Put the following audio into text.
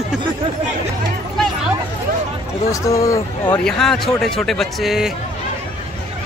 तो दोस्तों और यहाँ छोटे छोटे बच्चे।